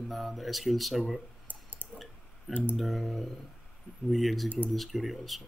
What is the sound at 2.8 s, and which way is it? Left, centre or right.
Speech, centre.